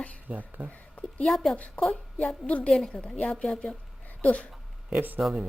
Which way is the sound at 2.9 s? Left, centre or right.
Left.